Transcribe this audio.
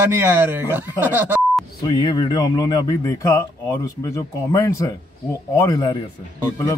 नहीं आया रहेगा। सो ये वीडियो हम लोगों ने अभी देखा और उसमें जो कमेंट्स है वो और हिलेरियस है। People have